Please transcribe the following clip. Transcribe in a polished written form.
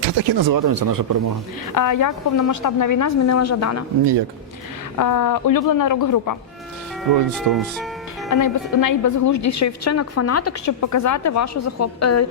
Та так і називатиметься наша перемога. Як повномасштабна війна змінила Жадана? Ніяк. Улюблена рок-група? Rolling Stones. Найбезглуздіший вчинок фанаток, щоб показати вашу.